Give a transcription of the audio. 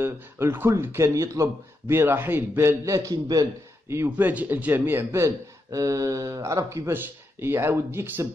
الكل كان يطلب برحيل بال، لكن بال يفاجئ الجميع. بال عرف كيفاش يعاود يكسب.